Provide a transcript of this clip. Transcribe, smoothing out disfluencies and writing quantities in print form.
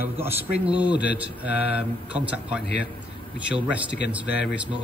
We've got a spring-loaded contact point here, which will rest against various motor